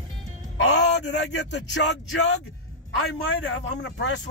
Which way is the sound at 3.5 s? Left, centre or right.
Left.